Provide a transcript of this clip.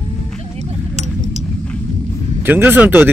정 교수는 또 어디?